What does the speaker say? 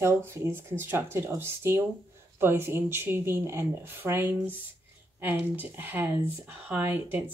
Itself is constructed of steel, both in tubing and frames, and has high density.